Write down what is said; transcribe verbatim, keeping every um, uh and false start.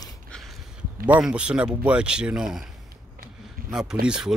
Bomb so na ɛbobɔ akyire no na policefoɔ.